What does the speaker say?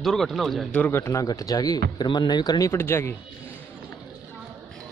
दुर्घटना हो जाएगी, दुर्घटना घट जाएगी, फिर मन नहीं करनी पड़ जाएगी।